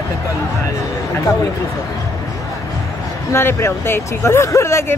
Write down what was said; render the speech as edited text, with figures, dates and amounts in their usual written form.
Respecto al nuevo intruso. No le pregunté, chicos, la verdad que